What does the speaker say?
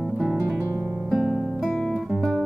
(no speech)